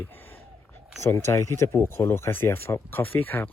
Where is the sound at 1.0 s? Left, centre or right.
Left.